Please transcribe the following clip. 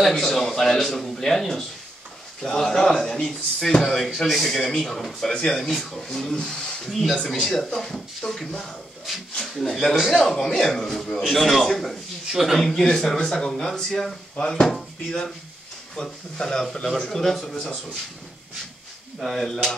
La quiso para el otro cumpleaños? Claro, la de anís. Sí, la de, ya le dije que de mijo, parecía de mijo. La semillita, todo quemado. Todo. Y la terminaba comiendo, lo peor. Yo no. Siempre. Yo no. ¿Alguien quiere cerveza con gancia o algo? Pidan. Está la abertura. Cerveza azul. La